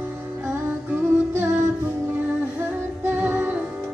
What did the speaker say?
Aku tak punya harta.